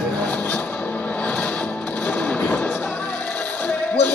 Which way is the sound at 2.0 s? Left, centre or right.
Left.